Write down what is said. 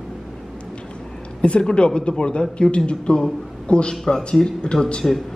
নিচের কোনটি অভেদ্য পর্দা? কিউটিনযুক্ত কোষ প্রাচীর, এটা হচ্ছে